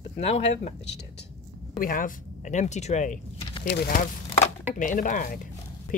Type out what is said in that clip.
But now I have managed it. Here we have an empty tray. Here we have magnet in a bag.